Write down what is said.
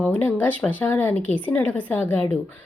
మౌనంగా శ్మశానానికేసి నడవసాగాడు.